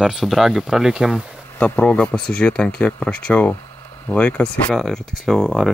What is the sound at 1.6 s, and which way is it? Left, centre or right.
Speech, left.